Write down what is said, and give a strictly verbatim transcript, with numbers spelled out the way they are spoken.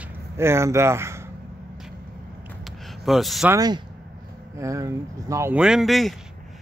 And, uh, but it's sunny and it's not windy.